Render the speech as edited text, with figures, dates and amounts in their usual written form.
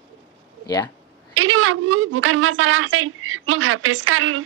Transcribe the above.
Ya. Ini Mas bukan masalah sing menghabiskan.